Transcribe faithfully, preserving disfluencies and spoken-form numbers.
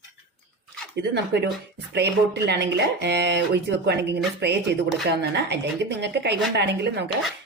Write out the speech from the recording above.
ഇത് നമുക്കൊരു സ്പ്രേ ബോട്ടിലാണെങ്കിൽ ഒഴിച്ച് വെക്കുവാണെങ്കിൽ ഇങ്ങനെ സ്പ്രേ ചെയ്ത് കൊടുക്കാവുന്നതാണ്. അല്ലെങ്കിൽ നിങ്ങൾക്ക് കൈകൊണ്ടാണെങ്കിലും നമുക്ക്.